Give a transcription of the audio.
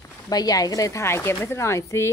ใบใหญ่ก็เลยถ่ายเก็บไว้สักหน่อยสิ